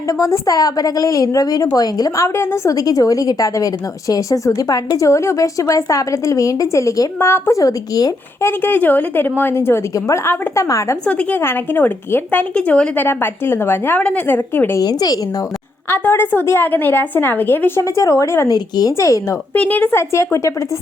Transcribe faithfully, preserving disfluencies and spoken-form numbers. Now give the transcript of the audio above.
രണ്ട് മൂന്ന് സ്ഥാപനങ്ങളിൽ ഇന്റർവ്യൂവിന് പോയെങ്കിലും അവിടെയൊന്നും സുധിക്ക് ജോലി കിട്ടാതെ വരുന്നു. ശേഷം സുധി പണ്ട് ജോലി ഉപേക്ഷിച്ചു പോയ സ്ഥാപനത്തിൽ വീണ്ടും ചെല്ലുകയും മാപ്പ് ചോദിക്കുകയും എനിക്കൊരു ജോലി തരുമോ എന്നും ചോദിക്കുമ്പോൾ അവിടുത്തെ മാഡം സുധിക്ക് കണക്കിന് കൊടുക്കുകയും തനിക്ക് ജോലി തരാൻ പറ്റില്ലെന്ന് പറഞ്ഞ് അവിടെ നിന്ന് ഇറക്കി വിടുകയും ചെയ്യുന്നു. അതോടെ സുധി ആകെ നിരാശനാവുകയും വിഷമിച്ച് റോഡിൽ വന്നിരിക്കുകയും ചെയ്യുന്നു. പിന്നീട് സച്ചിയെ കുറ്റപ്പെടുത്തി.